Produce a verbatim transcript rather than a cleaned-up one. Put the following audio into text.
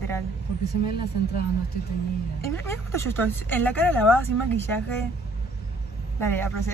Literal. Porque se me ven las entradas, no estoy teñida. Y mira, mira cómo estoy yo estoy en la cara lavada, sin maquillaje. Dale,